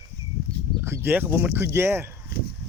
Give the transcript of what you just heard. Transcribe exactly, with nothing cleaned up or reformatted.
มันคือแย้ครับผมมันคือแย้